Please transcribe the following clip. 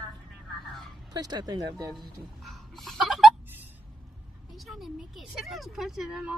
Push that thing up there, Gigi. I'm trying to make it. She didn't push it in.